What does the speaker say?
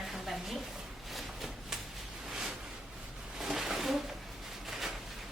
ทำแบบนี้ ปุ๊บ